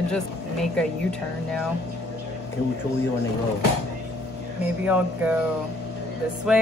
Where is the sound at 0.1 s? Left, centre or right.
Centre.